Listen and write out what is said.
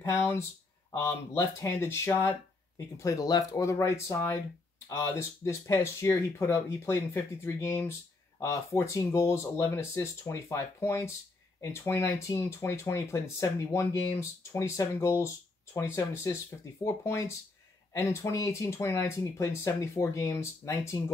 Pounds, left-handed shot. He can play the left or the right side. This past year, he played in 53 games, 14 goals, 11 assists, 25 points. In 2019, 2020, he played in 71 games, 27 goals, 27 assists, 54 points. And in 2018, 2019, he played in 74 games, 19